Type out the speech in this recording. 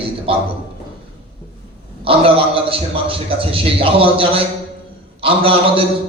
যেতে পারবো। আমরা বাংলাদেশের মানুষের কাছে সেই আহ্বান জানাই। আমরা আমাদের।